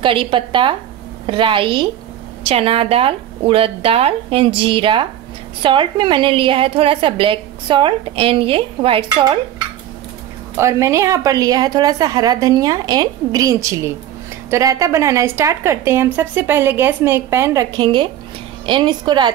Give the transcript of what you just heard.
कड़ी पत्ता, राई, चना दाल, उड़द दाल एंड जीरा। सॉल्ट में मैंने लिया है थोड़ा सा black salt and ये वाइट सॉल्ट, और मैंने यहाँ पर लिया है थोड़ा सा हरा धनिया and green chilli. तो रायता बनाना स्टार्ट करते हैं। हम सबसे पहले गैस में एक पैन रखेंगे एंड इसको।